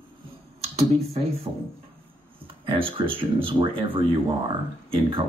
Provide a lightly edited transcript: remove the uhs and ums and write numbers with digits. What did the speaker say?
To be faithful as Christians wherever you are in culture.